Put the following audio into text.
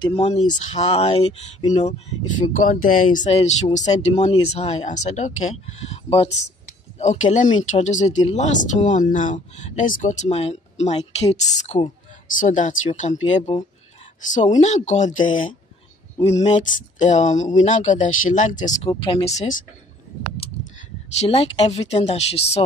The money is high. You know, if you got there, he said, she will say the money is high. I said, okay, but okay, let me introduce you the last one now. Let's go to my kids' school so that you can be able. So we now got there. We met, we now got there. She liked the school premises. She liked everything that she saw.